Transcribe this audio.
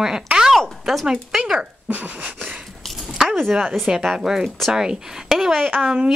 Ow! That's my finger! I was about to say a bad word. Sorry. Anyway,